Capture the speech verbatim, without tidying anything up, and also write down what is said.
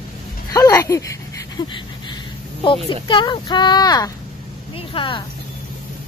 เท่าไหร่ หกสิบเก้าค่ะ นี่ค่ะ